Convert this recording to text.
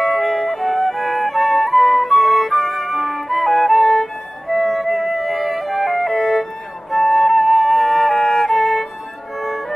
(no speech)